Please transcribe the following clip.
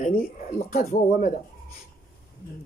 يعني القذف هو ماذا؟